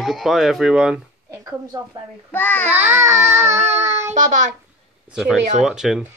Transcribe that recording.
Goodbye, everyone. It comes off very quickly. Bye. Bye-bye. So thanks for watching.